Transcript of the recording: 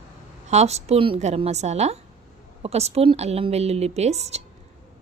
Half spoon garam masala, 1 spoon అల్లం వెల్లుల్లి paste.